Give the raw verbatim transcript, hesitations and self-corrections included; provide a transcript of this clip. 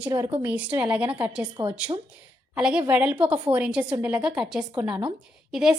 వరకు మీ ఇష్టం, ఎలాగైనా కట్ చేసుకోవచ్చు. అలాగే వెడల్పు ఒక ఫోర్ ఇంచెస్ ఉండేలాగా కట్ చేసుకున్నాను. ఇదే.